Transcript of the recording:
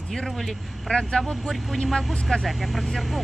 Про завод Горького не могу сказать, а про Серко.